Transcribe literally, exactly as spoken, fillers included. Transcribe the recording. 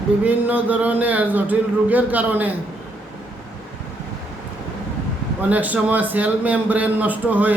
বিভিন্ন ধরনের জটিল রোগের কারণে অনেক সময় সেল মেমব্রেন নষ্ট হয়ে।